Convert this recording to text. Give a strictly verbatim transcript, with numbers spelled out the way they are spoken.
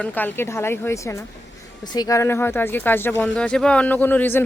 কারণ কালকে ঢালাই হয়েছে না, তো সেই কারণে হয়তো আজকে কাজটা বন্ধ আছে বা অন্য কোনো রিজন।